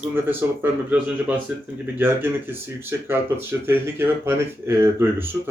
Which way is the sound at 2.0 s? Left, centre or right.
Centre.